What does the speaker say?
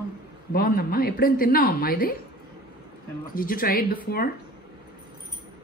బాగుందమ్మా. ఎప్పుడైనా తిన్నావమ్మా ఇది? Did you try it before?